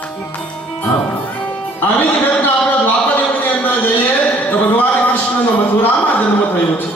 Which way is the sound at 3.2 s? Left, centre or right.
Left.